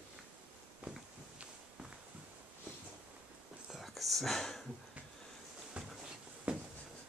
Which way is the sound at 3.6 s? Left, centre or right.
Centre.